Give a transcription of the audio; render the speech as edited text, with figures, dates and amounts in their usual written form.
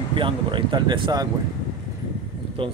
Limpiando, por ahí está el desagüe. Entonces,